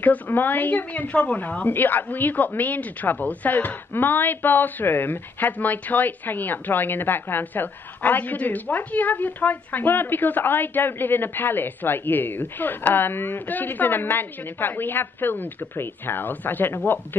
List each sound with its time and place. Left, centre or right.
0.0 s a woman's voice: left